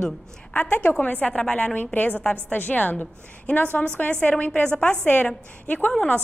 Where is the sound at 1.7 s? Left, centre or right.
Left.